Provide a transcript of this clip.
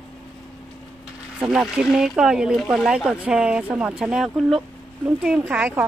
สำหรับคลิปนี้ก็อย่าลืมกดไลค์กดแชร์สมอนชาแนลคุณลุงจิมขายของ